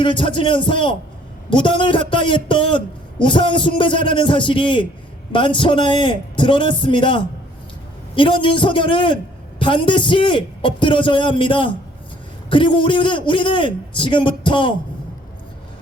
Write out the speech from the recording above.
찾으면서 무당을 가까이 했던 우상 숭배자라는 사실이 만천하에 드러났습니다. 이런 윤석열은 반드시 엎드러져야 합니다. 그리고 우리는 지금부터